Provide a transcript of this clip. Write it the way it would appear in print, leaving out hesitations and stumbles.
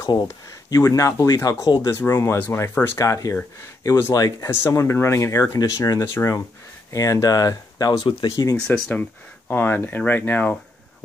Cold. You would not believe how cold this room was when I first got here. It was like, has someone been running an air conditioner in this room? And that was with the heating system on. And right now,